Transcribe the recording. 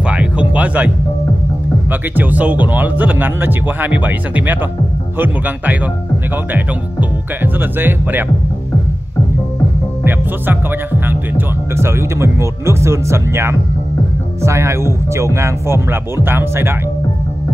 Phải không quá dày. Và cái chiều sâu của nó rất là ngắn, nó chỉ có 27 cm thôi, hơn một găng tay thôi. Nên các bác để trong tủ kệ rất là dễ và đẹp. Đẹp xuất sắc các bác nhá. Hàng tuyển chọn được sở hữu cho mình một nước sơn sần nhám, size 2U, chiều ngang form là 48, size đại.